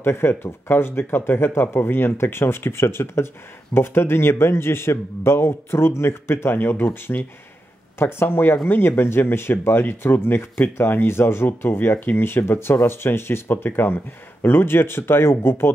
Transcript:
Katechetów. Każdy katecheta powinien te książki przeczytać, bo wtedy nie będzie się bał trudnych pytań od uczni. Tak samo jak my nie będziemy się bali trudnych pytań i zarzutów, jakimi się coraz częściej spotykamy. Ludzie czytają głupoty.